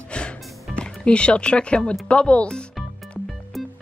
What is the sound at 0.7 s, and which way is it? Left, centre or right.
Speech, centre.